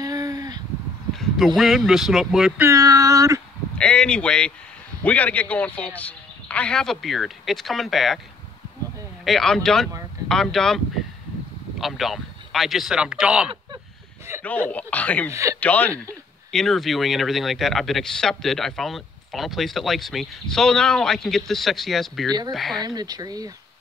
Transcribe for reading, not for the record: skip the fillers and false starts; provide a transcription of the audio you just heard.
The wind messing up my beard. Anyway, we got to get going, folks. I have a beard. It's coming back. Hey, I'm done. I'm dumb. I'm dumb. I just said I'm dumb. No, I'm done interviewing and everything like that. I've been accepted. I found a place that likes me. So now I can get this sexy ass beard You ever back. climbed a tree?